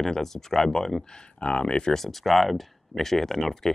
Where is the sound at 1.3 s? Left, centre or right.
Left.